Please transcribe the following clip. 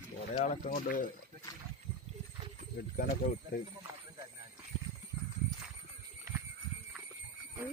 കുറേ ആളൊക്കെ കൊണ്ട് എടുക്കാനൊക്കെ വിട്ട്.